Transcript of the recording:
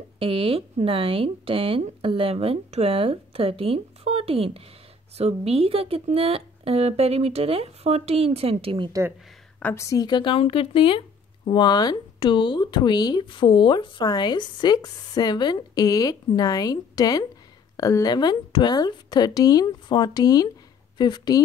8, 9, 10, 11, 12, 13, 14। So B का कितना perimeter है? 14 सेंटीमीटर। अब सी का काउंट करते हैं। 1 2 3 4 5 6 7 8 9 10 11 12 13 14 15।